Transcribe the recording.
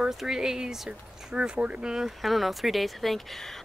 3 days or 3 or 4, I don't know, 3 days I think.